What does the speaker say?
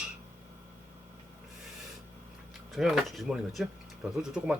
청양고추 기름이 같지? 자, 소주 조금만.